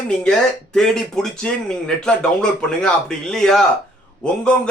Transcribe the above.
நீங்க தேடி பிடிச்சி நீங்க நெட்ல டவுன்லோட் பண்ணுங்க. அப்படி இல்லையா உங்க